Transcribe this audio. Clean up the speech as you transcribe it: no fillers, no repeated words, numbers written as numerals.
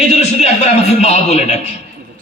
এই জন্য শুধু একবার আমাকে মা বলে ডাকে।